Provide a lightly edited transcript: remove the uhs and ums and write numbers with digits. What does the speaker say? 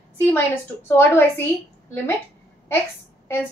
C minus 2. So what do I see? Limit x tends